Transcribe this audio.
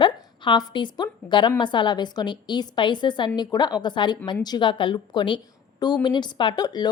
Half tea spoon garam masala వేసుకొని ఈ spices అన్నీ కూడా ఒకసారి మంచిగా కలుపుకొని 2 మినిట్స్ పాటు లో